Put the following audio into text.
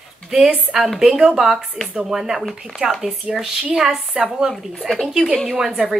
This bingo box is the one that we picked out this year. She has several of these. I think you get new ones every